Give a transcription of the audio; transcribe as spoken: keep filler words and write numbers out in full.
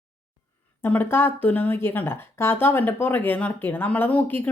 നമ്മുടെ കാത്തൂനെ നോക്കിയാൽ കണ്ട, കാത്തു അവന്റെ പുറകെ നടക്കുകയാണ്. നമ്മളെ നോക്കി.